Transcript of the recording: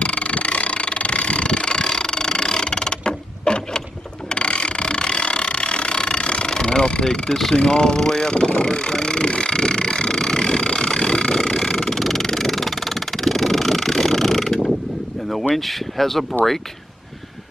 And that'll take this thing all the way up as far as I need. And the winch has a brake.